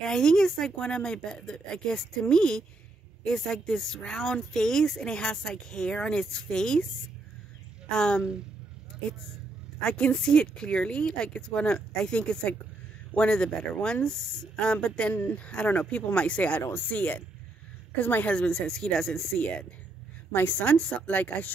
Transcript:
And I think it's like one of my best, I guess to me, it's like this round face and it has like hair on its face. I can see it clearly. Like it's one of, I think it's like one of the better ones. But then, I don't know, people might say I don't see it because my husband says he doesn't see it. My son saw, like I